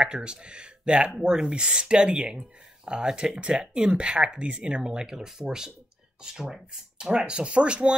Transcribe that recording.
Factors that we're going to be studying to impact these intermolecular force strengths. All right, so first one